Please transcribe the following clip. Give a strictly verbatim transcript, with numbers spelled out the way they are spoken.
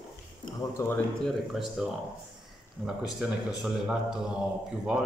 Molto volentieri, questa è una questione che ho sollevato più volte.